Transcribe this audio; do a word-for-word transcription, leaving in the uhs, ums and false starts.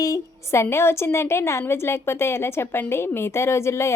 Sunday వచ్చిందంటే non veg లేకపోతే ఎలా చెప్పండి? మిగతా రోజుల్లో.